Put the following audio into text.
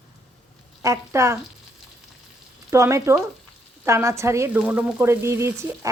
একটা টমেটো দানা ছাড়িয়ে ডুমো ডুমো করে দিয়ে দিয়েছি।